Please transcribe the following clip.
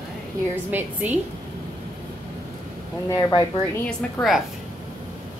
Here's Mitzi. And there by Brittany is McGruff.